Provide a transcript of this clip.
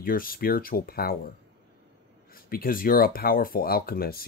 Your spiritual power. Because you're a powerful alchemist.